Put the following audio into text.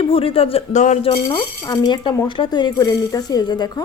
ভুড়িটা দেওয়ার জন্য আমি একটা মশলা তৈরি করে নিতেছি। এই যে দেখো।